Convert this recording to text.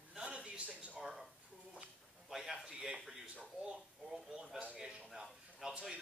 None of these things are approved by FDA for use. They're all investigational now. And I'll tell you.